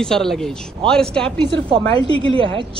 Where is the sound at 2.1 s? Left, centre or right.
Centre.